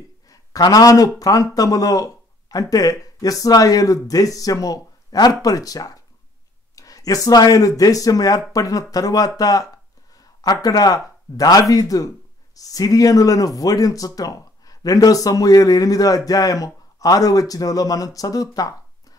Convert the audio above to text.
కనాను ప్రాంతములో అంటే ఇశ్రాయేలు దేశము ఏర్పరిచారు. ఇశ్రాయేలు దేశము ఏర్పడిన తరువాత అక్కడ దావీదు సిరియనులను ఓడించటం 2 సమూయేలు 8వ అధ్యాయము 6వ వచనంలో మనం చదువుతాం.